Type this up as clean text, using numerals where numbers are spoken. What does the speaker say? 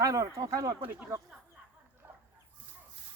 ท้ายรถเขาท้ายรถไม่ได้กินหรอก